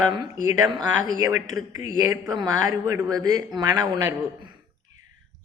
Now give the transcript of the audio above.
இடம் ஆகியவற்றுக்கு ஏற்ப மாறுபடுவது மன உணர்வு.